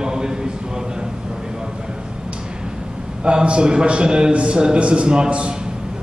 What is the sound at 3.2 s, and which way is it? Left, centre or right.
A man's voice, right.